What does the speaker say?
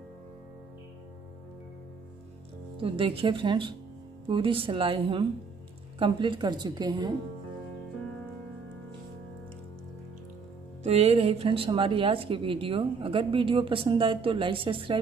तो देखिए फ्रेंड्स, पूरी सिलाई हम कंप्लीट कर चुके हैं। तो ये रही फ्रेंड्स हमारी आज की वीडियो। अगर वीडियो पसंद आए तो लाइक सब्सक्राइब।